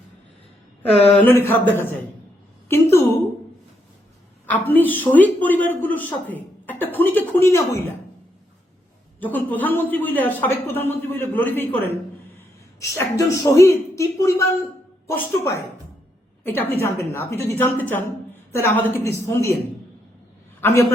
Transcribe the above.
নইলে খারাপ দেখা যায়। কিন্তু আপনি শহীদ পরিবারগুলোর সাথে একটা খুনিকে খুনি না বইলা, যখন প্রধানমন্ত্রী বইলা, সাবেক প্রধানমন্ত্রী বইলা গ্লোরিফাই করেন, একজন শহীদ কি পরিমাণ কষ্ট পায় এটা আপনি জানবেন না। আপনি যদি জানতে চান তাহলে আমাদেরকে প্লিজ ফোন দিয়েন, আমি আপনার।